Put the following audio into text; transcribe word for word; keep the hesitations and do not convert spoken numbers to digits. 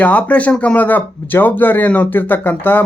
Operation ಕಮಲದ ಜವಾಬ್ದಾರಿಯನ್ನು ಹೊತ್ತಿರ್ತಕ್ಕಂಥ.